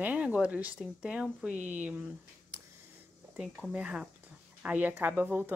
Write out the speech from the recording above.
Né? Agora eles têm tempo e tem que comer rápido. Aí acaba voltando.